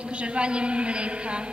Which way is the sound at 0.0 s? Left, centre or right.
Right.